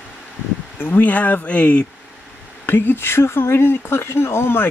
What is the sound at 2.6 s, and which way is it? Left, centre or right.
Speech, left.